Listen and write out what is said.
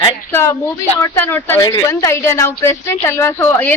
So movie ನೋಡ್ತಾ ನೋಡ್ತಾ ಒಂದ್ ಐಡಿಯಾ, ನಾವು ಪ್ರೆಸಿಡೆಂಟ್ ಅಲ್ವಾ, ಸೊ.